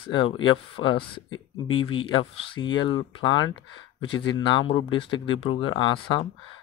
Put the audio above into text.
BVFCL plant, which is in Namrup district, Dibrugarh, Assam.